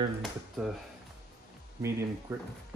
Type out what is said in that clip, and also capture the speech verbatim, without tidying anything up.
And put the medium grit.